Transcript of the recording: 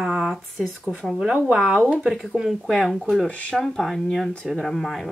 Pazzesco, favola wow, perché comunque è un color champagne, non si vedrà mai.